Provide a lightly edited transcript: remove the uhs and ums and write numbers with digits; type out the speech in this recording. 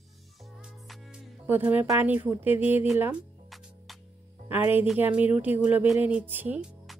প্রথমে পানি ফুটতে দিয়ে দিলাম, আর এইদিকে আমি রুটিগুলো বেলে নিচ্ছি।